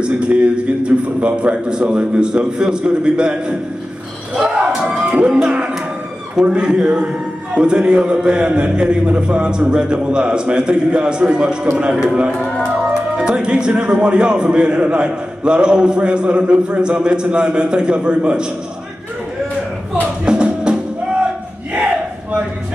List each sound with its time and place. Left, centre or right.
0.0 s speech: right
19.9 s music: centre